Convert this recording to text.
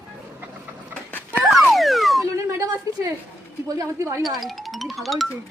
ওই লোনের ম্যাডাম আসতেছে, তুই বলবি আমার দিদি বাড়ি নাই, আমার দিদি হাগা হয়েছে।